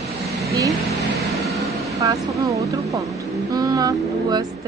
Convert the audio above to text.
E faço um outro ponto. 1, 2,